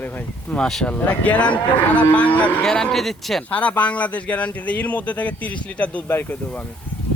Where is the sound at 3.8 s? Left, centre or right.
Left.